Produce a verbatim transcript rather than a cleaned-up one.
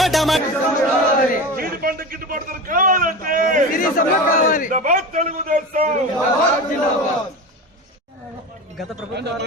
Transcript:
జీడి పంట గిట్టుబాటు ధర కావాలంటే జిందాబాద్ తెలుగుదేశం. గత ప్రభుత్వాలు.